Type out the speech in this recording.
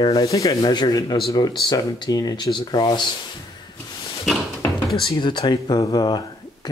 And I think I measured it and it was about 17 inches across. You can see the type of